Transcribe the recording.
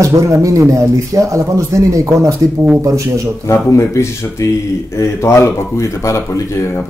Μπορεί να μην είναι αλήθεια, αλλά πάντως δεν είναι εικόνα αυτή που παρουσιαζόταν. Να πούμε επίσης ότι το άλλο που ακούγεται πάρα πολύ και από